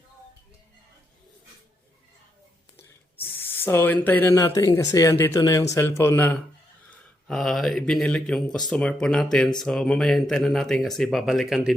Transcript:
So, hintayin na natin kasi andito na yung cellphone na ibinilik yung customer po natin. So, mamaya hintayin na natin kasi babalikan din.